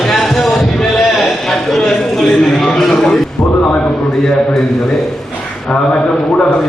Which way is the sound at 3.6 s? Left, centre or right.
Left.